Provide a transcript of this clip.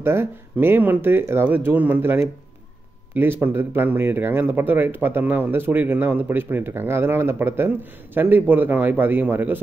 May month, அதாவது June month எல்லாமே release பண்ணுறதுக்கு பிளான் பண்ணிட்டு இருக்காங்க. இந்த படத்தோட ரைட்ஸ் பார்த்தோம்னா வந்து ஸ்டூடியோ தான் வந்து ப்ரொடியூஸ் பண்ணிட்டு இருக்காங்க. அதனால இந்த படத்தை சண்டே போகிறதுக்கான வாய்ப்பு அதிகமாக இருக்குது.